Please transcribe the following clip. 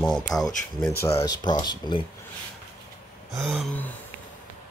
Small pouch, mid-size possibly.